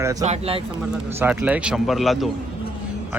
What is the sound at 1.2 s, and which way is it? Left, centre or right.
A man's voice, centre.